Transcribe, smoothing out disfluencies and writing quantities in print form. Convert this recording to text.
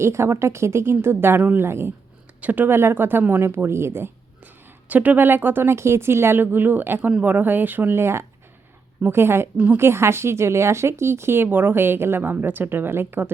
এই খাবারটা খেতে কিন্তু দারুণ লাগে, ছোটোবেলার কথা মনে পড়িয়ে দেয়। ছোটোবেলায় কত না খেয়েছি লালুগুলো, এখন বড় হয়ে শুনলে মুখে মুখে হাসি চলে আসে, কি খেয়ে বড় হয়ে গেলাম আমরা ছোটোবেলায় কত।